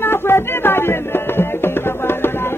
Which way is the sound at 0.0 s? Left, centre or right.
Left.